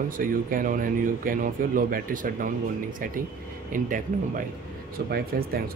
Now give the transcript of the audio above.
So you can on and you can off your low battery shutdown warning setting in Tecno mobile. So bye friends, thanks.